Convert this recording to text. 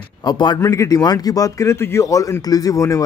Apartment की demand की बात करें तो ये ऑल इंक्लूसिव होने वाला।